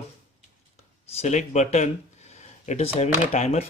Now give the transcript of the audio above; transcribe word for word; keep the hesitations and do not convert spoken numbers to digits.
Select button, it is having a timer.